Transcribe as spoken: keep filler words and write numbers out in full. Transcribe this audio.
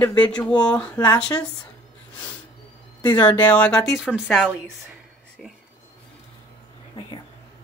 Individual lashes. These are Dale. I got these from Sally's. See? Right here.